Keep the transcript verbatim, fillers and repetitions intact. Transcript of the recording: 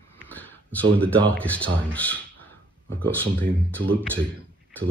And so in the darkest times, I've got something to look to, to